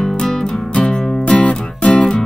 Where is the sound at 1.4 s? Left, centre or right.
Left.